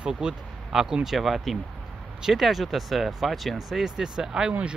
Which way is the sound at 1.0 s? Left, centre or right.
Centre.